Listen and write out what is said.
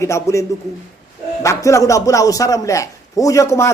డబ్బులు ఎందుకు? భక్తులకు డబ్బులు అవసరం లే, పూజకు.